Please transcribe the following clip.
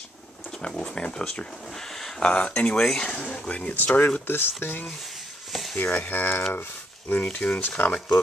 That's my Wolfman poster. Anyway, go ahead and get started with this thing. Here I have Looney Tunes comic book.